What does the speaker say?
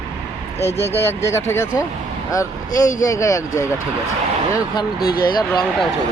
এই জায়গায় এক জায়গা ঠেকেছে আর এই জায়গায় এক জায়গা ঠেকেছে, ওখানে দুই জায়গার রংটা উঠে।